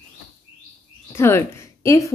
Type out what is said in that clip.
Third, if